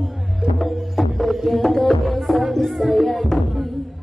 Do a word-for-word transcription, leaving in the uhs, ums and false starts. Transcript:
Hanya kau yang selalu sayangi.